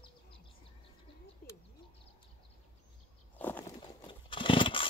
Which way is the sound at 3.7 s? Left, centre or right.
Left.